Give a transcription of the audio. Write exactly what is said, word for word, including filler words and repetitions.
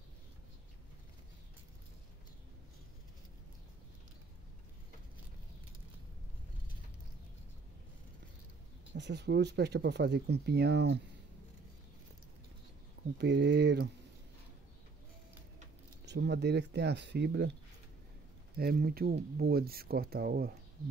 Essas flores prestam para fazer com pinhão, com pereiro. São madeira que tem as fibras, é muito boa de se cortar, ó.